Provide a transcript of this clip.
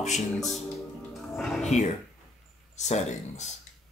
Options here, settings.